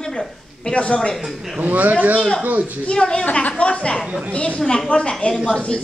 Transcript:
Pero sobrevivo. ¿Cómo habrá quedado el coche? Quiero leer una cosa, que es una cosa hermosísima.